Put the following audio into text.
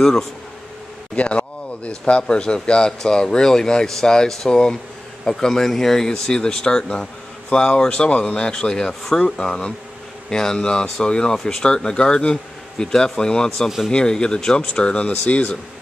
Beautiful. Again, all of these peppers have got really nice size to them. I'll come in here, you can see they're starting to flower. Some of them actually have fruit on them. And so, you know, if you're starting a garden, you definitely want something here. You get a jump start on the season.